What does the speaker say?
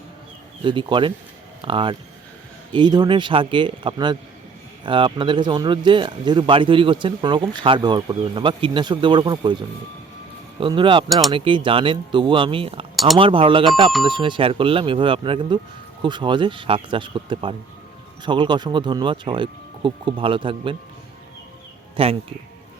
যদি করেন। আর এই ধরনের শাকে আপনাদের কাছে অনুরোধ যে যেহেতু বাড়ি তৈরি করছেন, কোনো রকম সার ব্যবহার করবেন না বা কীটনাশক দেওয়ার কোনো প্রয়োজন নেই। বন্ধুরা, আপনারা অনেকেই জানেন, তবুও আমি আমার ভালো লাগাটা আপনাদের সঙ্গে শেয়ার করলাম। এভাবে আপনারা কিন্তু খুব সহজে শাক চাষ করতে পারেন। সকলকে অসংখ্য ধন্যবাদ, সবাই খুব খুব ভালো থাকবেন। Thank you.